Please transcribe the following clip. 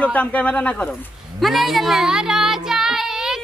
लोग काम कैमरा ना करो। मने राजा।